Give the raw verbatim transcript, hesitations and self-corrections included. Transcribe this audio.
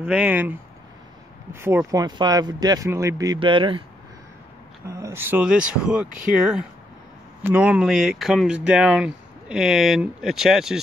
Van, four point five would definitely be better. Uh, so this hook here, normally it comes down and attaches.